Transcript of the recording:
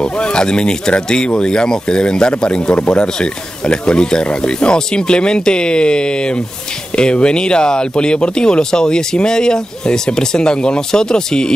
Administrativo, digamos, que deben dar para incorporarse a la escuelita de rugby? No, simplemente venir al polideportivo los sábados 10:30, se presentan con nosotros y